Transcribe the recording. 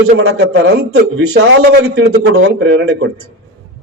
ಪೂಜೆ ಮಾಡಕತ್ತಾರಂತ ವಿಶಾಲವಾಗಿ ತಿಳಿದುಕೊಡುವಂತ ಪ್ರೇರಣೆ ಕೊಡ್ತು.